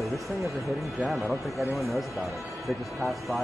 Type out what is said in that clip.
This thing is a hidden gem. I don't think anyone knows about it. They just pass by.